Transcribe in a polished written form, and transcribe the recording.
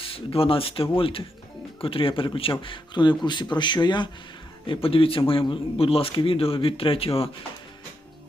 12 вольт, котрий я переключав. Хто не в курсі, про що я, подивіться моє, будь ласка, відео від 3.